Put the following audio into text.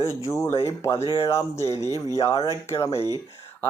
ஜூலை 17ஆம் தேதி வியாழக்கிழமை.